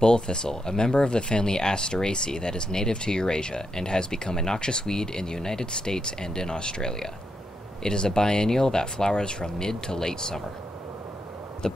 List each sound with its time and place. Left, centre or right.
0.0 s speech: left
11.6 s speech: left